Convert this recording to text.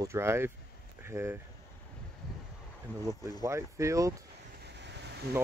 Drive here in the lovely Whitefield.